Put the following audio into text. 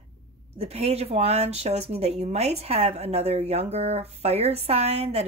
The Page of Wands shows me that you might have another younger fire sign that